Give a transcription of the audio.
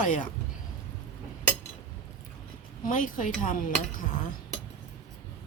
อยอ่ะ ไม่เคยทำนะคะ